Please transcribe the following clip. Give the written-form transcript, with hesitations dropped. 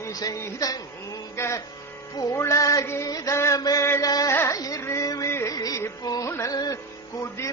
செய்தங்க புலகிதமிழ இருவிழி புனல் குதிர்.